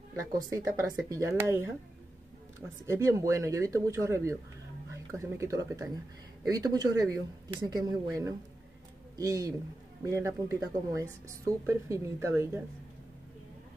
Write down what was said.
La cosita para cepillar la ceja. Así, es bien bueno. Yo he visto muchos reviews. Ay, casi me quito la pestaña. He visto muchos reviews. Dicen que es muy bueno. Y miren la puntita como es. Súper finita, bellas.